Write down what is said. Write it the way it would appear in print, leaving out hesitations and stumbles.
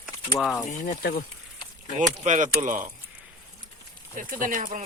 Wow. মুঠ মেরে তুলো।